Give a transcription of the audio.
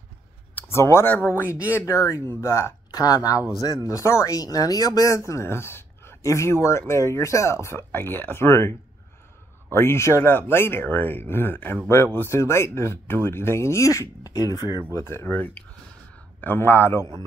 So whatever we did during the time I was in the store ain't none of your business. If you weren't there yourself, I guess, right? Or you showed up later, right? And it was too late to do anything, and you should interfere with it, right? And why I don't remember.